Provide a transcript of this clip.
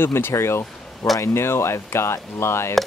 Material where I know I've got live.